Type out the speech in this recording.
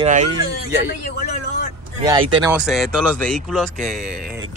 Mira, ahí, ya me llegó el olor. Mira, ahí tenemos todos los vehículos que